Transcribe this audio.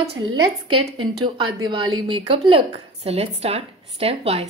Let's get into our Diwali makeup look. So let's start stepwise.